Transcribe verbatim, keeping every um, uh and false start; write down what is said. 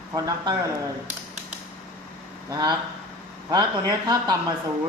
Conductor เลย นะครับ เพราะฉะนั้นตัวนี้ถ้าต่ำมาศูนย์